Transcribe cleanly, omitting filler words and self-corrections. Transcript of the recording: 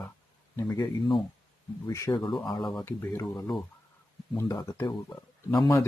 ನಿಮಗೆ ಇನ್ನೂ ವಿಷಯಗಳು ಆಳವಾಗಿ ಬೇರೂರಲು ಮುಂದಾಗುತ್ತೆ. ನಮ್ಮ.